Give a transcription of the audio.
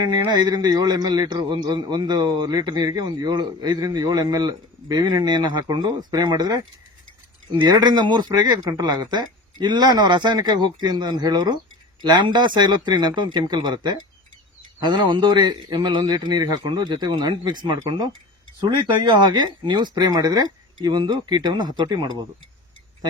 ಎಣ್ಣೆನ 5ರಿಂದ 7 ml litre, 1 litre ನೀರಿಗೆ ಒಂದು 5ರಿಂದ 7 ml ಬೇವಿನ ಎಣ್ಣೆಯನ್ನು ಹಾಕೊಂಡು ಸ್ಪ್ರೇ ಮಾಡಿದ್ರೆ ಒಂದು 2ರಿಂದ 3 ಸ್ಪ್ರೇಗೆ ಇದು ಕಂಟ್ರೋಲ್ ಆಗುತ್ತೆ. ಇಲ್ಲ, ನಾವು ರಾಸಾಯನಿಕ ಹೋಗ್ತೀವಿ ಅಂತ ಹೇಳೋರು ಲ್ಯಾಂಬ್ಡಾ ಸೈಲೋತ್ರಿನ್ ಅಂತ ಒಂದು ಕೆಮಿಕಲ್ ಬರುತ್ತೆ. ಅದನ್ನ 1.5 ml 1 litre ನೀರಿಗೆ ಹಾಕೊಂಡು, ಜೊತೆಗೆ ಒಂದು ಅಂಟು ಮಿಕ್ಸ್ ಮಾಡಿಕೊಂಡು ಸುಳಿ ತೊಯ್ಯೋ ಹಾಗೆ ನೀವು ಸ್ಪ್ರೇ ಮಾಡಿದ್ರೆ ಈ ಒಂದು ಕೀಟವನ್ನು ಹತೋಟಿ ಮಾಡಬಹುದು.